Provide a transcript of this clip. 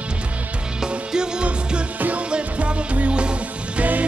If looks could kill, they probably will.